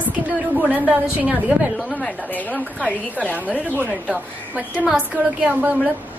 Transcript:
മാസ്കിന്റെ ഒരു ഗുണം എന്താണെന്ന് വെച്ച് കഴിഞ്ഞാൽ അധികം വെള്ളമൊന്നും വേണ്ട, വേഗം നമുക്ക് കഴുകി കളയാം. അങ്ങനെ ഒരു ഗുണം കേട്ടോ. മറ്റ് മാസ്കുകളൊക്കെ ആകുമ്പോൾ നമ്മൾ